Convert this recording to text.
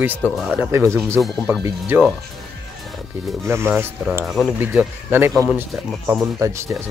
Guys, no, dapat ba zoom zoom akong pag-video. Pili og lamas, tara ako nag-video nanay pamontage niya sa.